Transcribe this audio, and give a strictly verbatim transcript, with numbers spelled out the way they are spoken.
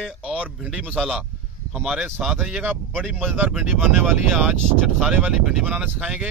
और भिंडी मसाला हमारे साथ रहिएगा। बड़ी मज़ेदार भिंडी बनने वाली है आज, चटखारे वाली भिंडी बनाना सिखाएंगे।